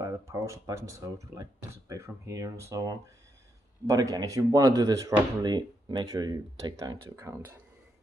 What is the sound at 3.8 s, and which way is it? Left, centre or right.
Speech, right.